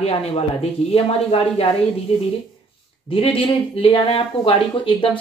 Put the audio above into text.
आने वाला है। देखिए ये हमारी गाड़ी जा रही है धीरे धीरे धीरे धीरे ले जाना है आपको गाड़ी को, एकदम।